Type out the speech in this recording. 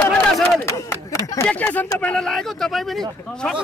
के छन् तपाईँलाई लागेको? तपाईँ पनि।